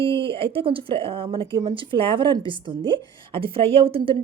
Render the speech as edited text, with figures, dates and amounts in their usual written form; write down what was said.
అయితే కొంచెం మనకి మంచి ఫ్లేవర్ అనిపిస్తుంది. అది ఫ్రై అవుతుంటే.